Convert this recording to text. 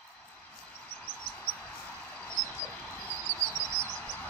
(no speech)